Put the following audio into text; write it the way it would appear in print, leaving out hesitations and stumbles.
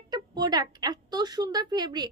একটা প্রোডাক্ট, এত সুন্দর ফেব্রিক।